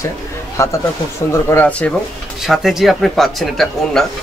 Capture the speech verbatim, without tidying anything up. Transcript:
হাতাটা খুব সুন্দর করা আছে এবং সাথে যে আপনি পাচ্ছেন এটা ওড়না।